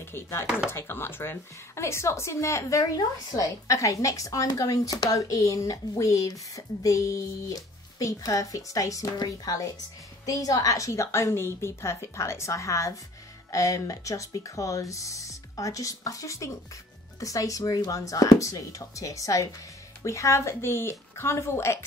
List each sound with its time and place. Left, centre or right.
0.1 s speech: left
2.8 s a woman's voice: left